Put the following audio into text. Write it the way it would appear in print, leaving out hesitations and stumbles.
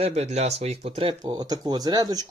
Себе, для своїх потреб отаку от зарядочку.